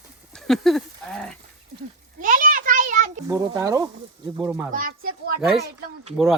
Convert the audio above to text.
લે લે સાઈ. બોરો તારો, એક બોરો મારો. ગાઈસ, બોરો.